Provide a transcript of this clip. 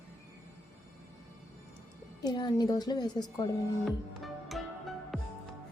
ఇలా అన్ని దోశలు వేసేసుకోవడమేనండి.